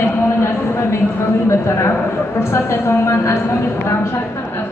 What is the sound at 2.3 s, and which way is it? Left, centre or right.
Speech, left.